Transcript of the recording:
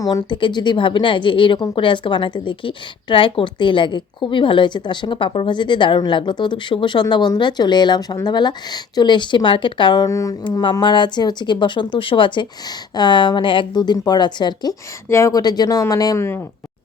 মন থেকে যদি ভাবি না যে এইরকম করে আজকে বানাতে দেখি, ট্রাই করতেই লাগে, খুবই ভালো হয়েছে। তার সঙ্গে পাঁপড় ভাজি দিয়ে দারুণ লাগলো। তো শুভ সন্ধ্যা বন্ধুরা, চলে এলাম সন্ধ্যাবেলা, চলে এসেছি মার্কেট, কারণ মাম্মার আছে হচ্ছে কি বসন্ত উৎসব আছে, মানে 1-2 দিন পর আছে আর কি। যাই হোক, ওটার জন্য মানে।